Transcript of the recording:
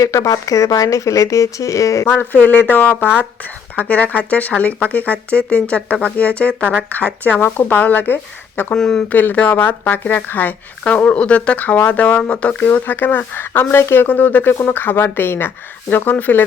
একটা ভাত খেতে পারিনি, ফেলে দিয়েছি। আমার ফেলে দেওয়া ভাত পাখিরা খাচ্ছে, শালিক পাখি খাচ্ছে, 3-4টা পাখি আছে, তারা খাচ্ছে। আমার খুব ভালো লাগে যখন ফেলে দেওয়া ভাত পাখিরা খায়, কারণ ওদের তো খাওয়া দাওয়ার মতো কেউ থাকে না, আমরা কেউ কিন্তু ওদেরকে কোনো খাবার দেই না। যখন ফেলে।